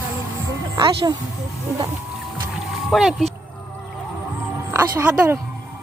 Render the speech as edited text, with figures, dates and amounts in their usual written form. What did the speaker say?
আসো, ওরে আসো, হাত ধরো।